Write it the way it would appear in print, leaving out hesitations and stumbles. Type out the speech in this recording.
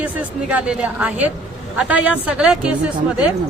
Cases निघालेल्या आहेत. आता या सगळ्या केसेसमध्ये.